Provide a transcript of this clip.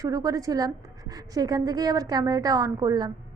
শুরু করেছিলাম সেখান থেকেই আবার ক্যামেরাটা অন করলাম।